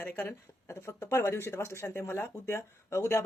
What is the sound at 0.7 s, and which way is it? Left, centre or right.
Speech, left.